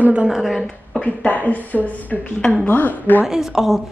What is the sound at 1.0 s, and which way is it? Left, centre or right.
Speech, left.